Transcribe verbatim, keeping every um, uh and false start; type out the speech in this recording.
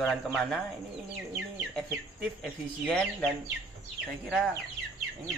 Jualan kemana? Ini ini ini efektif, efisien, dan saya kira ini.